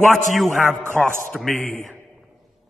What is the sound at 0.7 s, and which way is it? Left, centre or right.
Speech, centre.